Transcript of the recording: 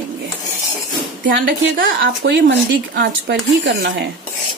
ध्यान रखिएगा, आपको ये मंदी आंच पर ही करना है।